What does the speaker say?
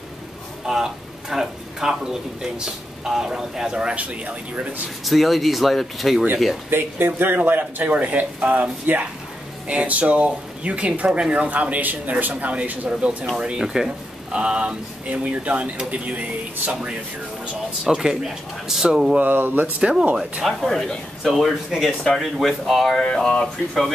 Kind of copper-looking things around the pads are actually LED ribbons. So the LEDs light up to tell you where to hit. They're going to light up and tell you where to hit. Yeah. And so you can program your own combination. There are some combinations that are built in already. Okay. And when you're done, it'll give you a summary of your results in terms of reaction time. So let's demo it. All right. So we're just going to get started with our pre-programmed.